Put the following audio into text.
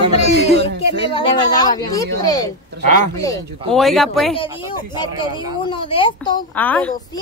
Que me va de verdad va bien triple. Ah. Oiga, pues. Me pedí uno de estos de 200.